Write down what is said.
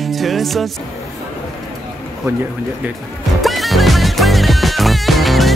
เธอสด คนเยอะคนเยอะเดิน